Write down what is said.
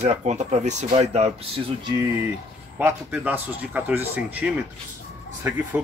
A conta para ver se vai dar. Eu preciso de 4 pedaços de 14 centímetros. Isso aqui foi o